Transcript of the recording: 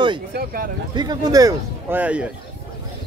Você é o cara, né? Fica com Deus. Olha aí.